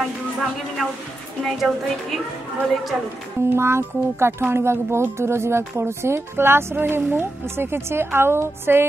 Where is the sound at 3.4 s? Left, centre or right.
Right.